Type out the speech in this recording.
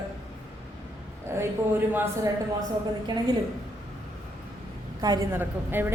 ഇപ്പോൾ ഒരു മാസം 2 മാസമൊക്കെ നിൽക്കണമെങ്കിലും കാര്യം നടക്കും. എവിടെ.